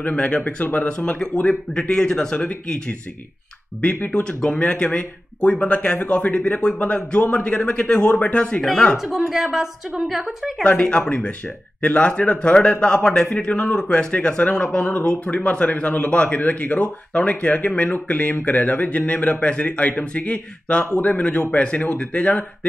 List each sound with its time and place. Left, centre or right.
0.0 s a man's voice: left
3.8 s speech: left
4.1 s speech: centre
8.9 s a woman's voice: centre
10.6 s a man's voice: left